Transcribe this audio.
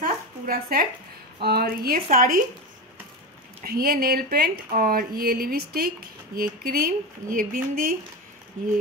साथ पूरा सेट। और ये साड़ी, ये नेल पेंट और ये लिपस्टिक, ये क्रीम, ये बिंदी, ये।